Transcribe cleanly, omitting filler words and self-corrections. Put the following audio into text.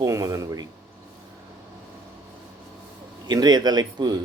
அதன் வழி. இன்றைய தலைப்பு.